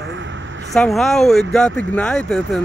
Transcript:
Somehow it got ignited and